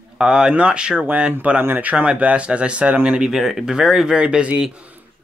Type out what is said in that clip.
I'm not sure when, but I'm going to try my best. As I said, I'm going to be very, very, very busy.